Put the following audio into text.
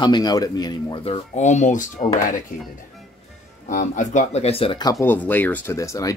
Coming out at me anymore. They're almost eradicated. I've got, like I said, a couple of layers to this, and I